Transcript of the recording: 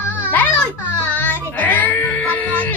Đấy rồi.